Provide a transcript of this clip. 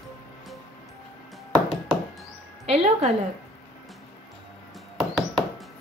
Yellow color.